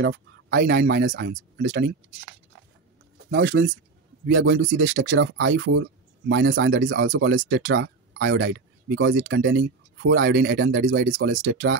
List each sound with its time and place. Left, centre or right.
0.0 s speech: right
3.3 s speech: right